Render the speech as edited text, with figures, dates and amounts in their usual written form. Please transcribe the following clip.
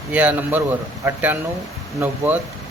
या नंबरवर 98 90.